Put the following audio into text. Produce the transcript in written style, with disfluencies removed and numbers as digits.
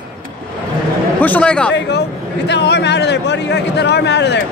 Push the leg up. There you go. Get that arm out of there, buddy. You got to get that arm out of there.